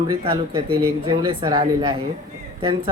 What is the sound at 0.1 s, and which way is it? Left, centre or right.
Speech, centre.